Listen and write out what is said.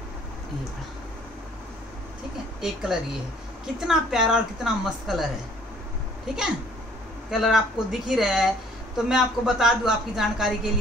ये वाला, ठीक है। एक कलर ये है, कितना प्यारा और कितना मस्त कलर है, ठीक है। कलर आपको दिख ही रहा है, तो मैं आपको बता दूं आपकी जानकारी के लिए।